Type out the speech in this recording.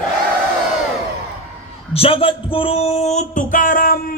Jagadguru Tukaram.